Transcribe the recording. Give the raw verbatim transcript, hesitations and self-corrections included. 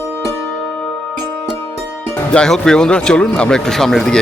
যাই হোক প্রিয় বন্ধুরা, চলুন আমরা একটু সামনের দিকে।